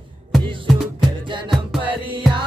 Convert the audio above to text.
यीशु कर जन्म परिया।